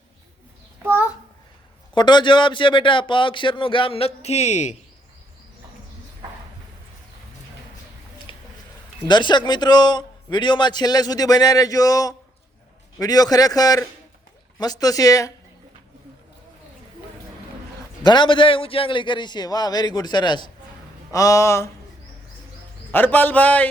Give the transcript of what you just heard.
પ. ખોટો જવાબ છે બેટા, પ અક્ષરનું ગામ નથી. દર્શક મિત્રો, વિડીયોમાં છેલ્લે સુધી બન્યા રહેજો. વિડીયો ખરેખર મસ્ત છે. ઘણા બધાએ ઊંચી આંગળી કરી છે. વાહ, વેરી ગુડ, સરસ. હરપાલભાઈ.